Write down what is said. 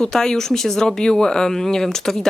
Tutaj już mi się zrobił, nie wiem, czy to widać.